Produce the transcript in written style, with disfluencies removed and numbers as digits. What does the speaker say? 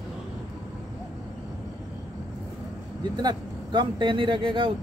जितना कम टहनी रखेगा।